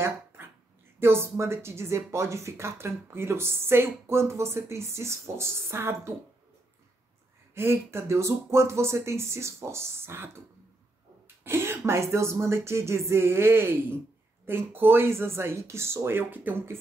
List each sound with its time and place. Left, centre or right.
0.9 s speech: right
7.5 s speech: right
11.4 s speech: right